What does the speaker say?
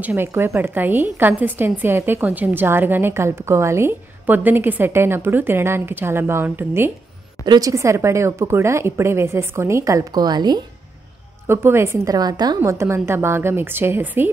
కొంచెం ఎక్కువే పడతాయి. కన్సిస్టెన్సీ అయితే కొంచెం జారుగానే కలుపుకోవాలి. పొద్దునకి సెట్ అయినప్పుడు తినడానికి చాలా బాగుంటుంది. రుచికి సరిపడే ఉప్పు కూడా ఇప్పుడే వేసేసుకొని కలుపుకోవాలి. ఉప్పు వేసిన తర్వాత మొత్తం అంతా బాగా మిక్స్ చేసేసి